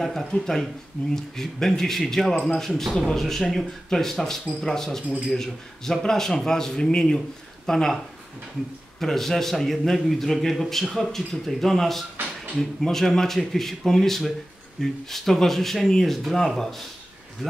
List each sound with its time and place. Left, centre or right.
0.0 s a man's voice: centre
9.0 s a man's voice: centre